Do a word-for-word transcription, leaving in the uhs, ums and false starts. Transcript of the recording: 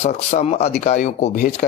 सक्षम अधिकारियों को भेजकर।